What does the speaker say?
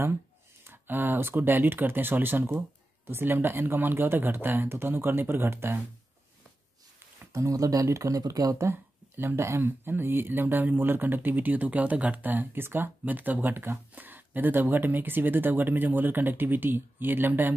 हम उसको डाइल्यूट करते हैं सॉल्यूशन को, तो उससे लैम्डा एन का मान क्या होता है, घटता है। तो तनु करने पर घटता है, तनु मतलब डाइल्यूट करने पर क्या होता है, लैम्डा एम है ना, ये lambda M molar conductivity हो तो क्या होता है, घटता है। किसका, वैद्युत अपघट का। वैद्युत अपघट में, किसी वैद्युत अपघट में जो मोलर कंडक्टिविटी ये लैम्डा एम।